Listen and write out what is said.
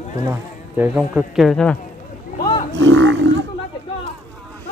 Tụi nó chạy rong cực kỳ thế nào.